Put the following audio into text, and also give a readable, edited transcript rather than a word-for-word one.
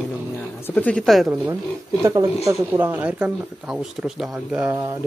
Minumnya. Seperti kita ya teman-teman. Kita kalau kita kekurangan air kan haus terus dahaga.